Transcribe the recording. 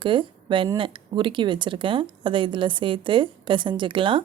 வெண்ணெய் உருக்கி வச்சுருக்கேன், அதை இதில் சேர்த்து பிசைஞ்சிக்கலாம்.